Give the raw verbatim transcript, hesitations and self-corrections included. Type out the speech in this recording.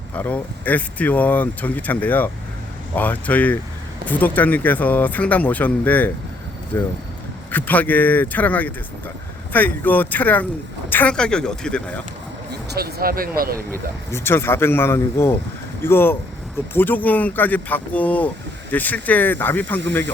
바로 에스티원 전기차인데요. 아, 저희 구독자님께서 상담 오셨는데 이제 급하게 촬영하게 됐습니다. 사장님, 이거 차량 차량 가격이 어떻게 되나요? 육천사백만 원입니다. 육천사백만 원이고 이거 그 보조금까지 받고 이제 실제 납입한 금액이